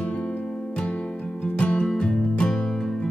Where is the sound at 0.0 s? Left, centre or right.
Left.